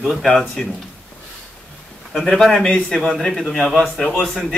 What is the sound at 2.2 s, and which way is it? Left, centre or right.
A man's voice, centre.